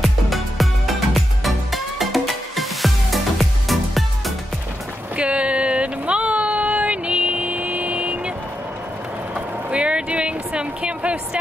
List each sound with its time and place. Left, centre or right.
0.0 s music: centre
5.1 s a sound: right
9.3 s vehicle: right